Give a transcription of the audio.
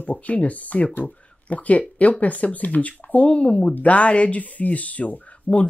Um pouquinho nesse ciclo, porque eu percebo o seguinte: como mudar é difícil.